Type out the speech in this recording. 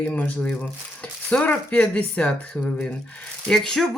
Можливо. 40-50 хвилин. Якщо